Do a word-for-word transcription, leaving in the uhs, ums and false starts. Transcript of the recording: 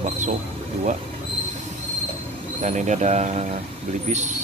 Bakso dua. Dan ini ada belibis.